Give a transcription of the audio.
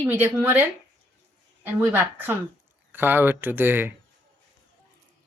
মিডে কুমারের আর মুই ভাত খাম। খাও একটু দেহে।